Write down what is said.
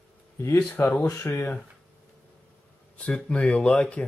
Есть хорошие цветные лаки.